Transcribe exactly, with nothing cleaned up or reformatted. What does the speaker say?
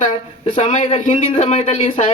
ಸಮಯದಲ್ಲಿ, ಹಿಂದಿನ ಸಮಯದಲ್ಲಿ.